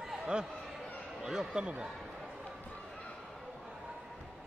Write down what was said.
Ha? Yok tamam.